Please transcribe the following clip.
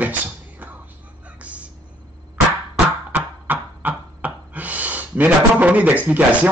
Sur les causes de l'accident. Mais n'a pas fourni d'explication.